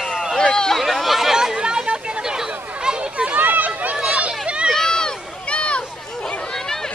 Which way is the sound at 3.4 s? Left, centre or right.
Right.